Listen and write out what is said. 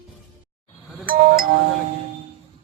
కదిరి పట్టణ ప్రజలకి.